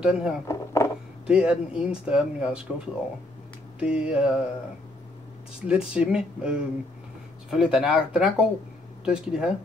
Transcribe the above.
Den her, det er den eneste af dem, jeg er skuffet over. Det er lidt semi. Selvfølgelig, den er god. Det skal de have.